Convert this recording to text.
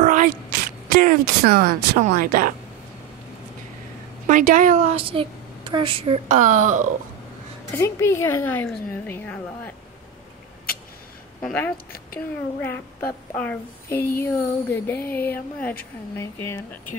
Right, something like that. My diastolic pressure, oh. I think because I was moving a lot. Well, that's gonna wrap up our video today. I'm gonna try and make it into two.